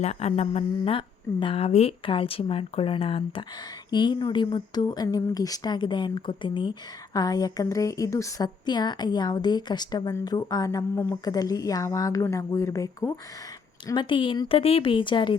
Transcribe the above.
ನಮ್ಮನ್ನು ನಾವೇ ಕಾಳಜಿ ಮಾಡ್ಕೊಳ್ಳೋಣ ಅಂತ. ಈ ನುಡಿಮುತ್ತು ನಿಮ್ಗೆ ಇಷ್ಟ ಆಗಿದೆ ಅನ್ಕೋತೀನಿ. ಯಾಕಂದರೆ ಇದು ಸತ್ಯ. ಯಾವುದೇ ಕಷ್ಟ ಬಂದರೂ ನಮ್ಮ ಮುಖದಲ್ಲಿ ಯಾವಾಗಲೂ ನಗು ಇರಬೇಕು. ಮತ್ತು ಎಂಥದೇ ಬೇಜಾರು.